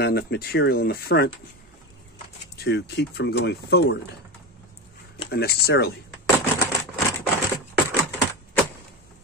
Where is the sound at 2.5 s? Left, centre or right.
Left.